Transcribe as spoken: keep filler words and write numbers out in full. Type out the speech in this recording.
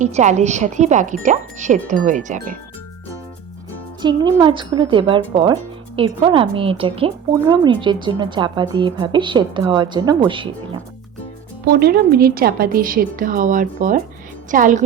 এই চালের সাথেই বাকিটা সেদ্ধ হয়ে যাবে। চিংড়ি মাছগুলো দেবার পর এরপর আমি এটাকে পনেরো মিনিটের জন্য চাপা দিয়ে এভাবে সেদ্ধ হওয়ার জন্য বসিয়ে দিলাম। পনেরো মিনিট চাপা দিয়ে সেদ্ধ হওয়ার পর চালগুলো।